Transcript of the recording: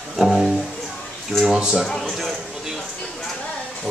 Give me 1 second.